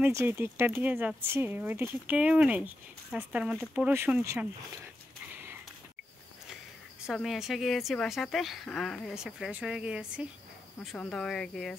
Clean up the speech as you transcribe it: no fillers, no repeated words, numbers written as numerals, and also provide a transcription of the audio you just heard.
আমি যে দিকটা দিয়ে যাচ্ছি ওইদিকে কেউ নেই, রাস্তার মধ্যে পুরো শুনশান। সো আমি এসে গিয়েছি বাসাতে, আর এসে ফ্রেশ হয়ে গিয়েছি, সন্ধ্যা হয়ে গিয়েছে।